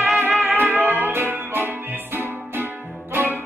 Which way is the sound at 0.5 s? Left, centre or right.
Right.